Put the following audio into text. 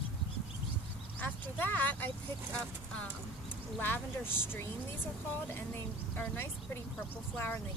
After that, I picked up Lavender Stream, these are called, and they are a nice pretty purple flower, and they